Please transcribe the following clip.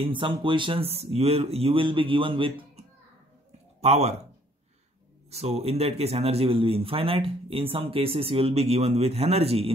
In some questions you will be given with power. So in that case energy will be infinite. In some cases you will be given with energy.